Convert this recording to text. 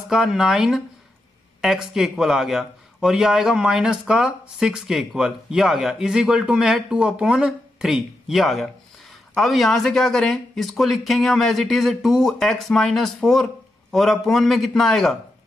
का 9x के equal आ गया, और ये आएगा माइनस का 6 के इक्वल, ये आ गया, is equal to में है 2/3, ये आ गया। अब यहां से क्या करें, इसको लिखेंगे हम as it is 2x - 4 और अपॉन में कितना आएगा?